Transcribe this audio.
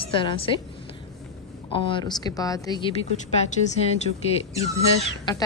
तरह से। और उसके बाद ये भी कुछ पैचेस हैं जो कि इधर।